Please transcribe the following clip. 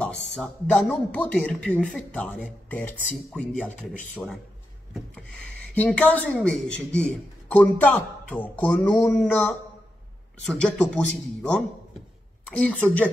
Bassa da non poter più infettare terzi, quindi altre persone. In caso invece di contatto con un soggetto positivo, il soggetto